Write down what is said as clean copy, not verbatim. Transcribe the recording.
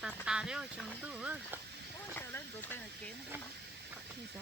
Tas tas li tsaus ntuj.